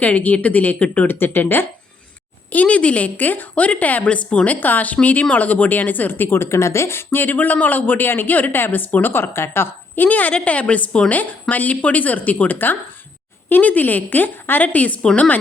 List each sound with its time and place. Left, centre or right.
0.0 s a woman's voice: left
2.5 s a woman's voice: left
9.9 s a woman's voice: left